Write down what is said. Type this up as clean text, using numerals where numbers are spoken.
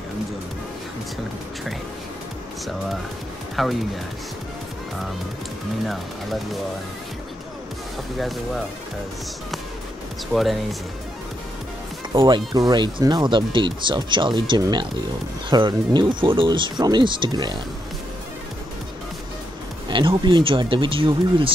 I'm doing great. So, how are you guys? Let me know. I love you all and hope you guys are well, because this world ain't easy. Alright, great. Now the updates of Charli D'Amelio, her new photos from Instagram. And hope you enjoyed the video. We will